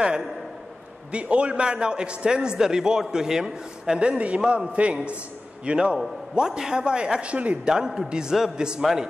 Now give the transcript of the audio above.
The old man now extends the reward to him, and then the Imam thinks, you know, what have I actually done to deserve this money?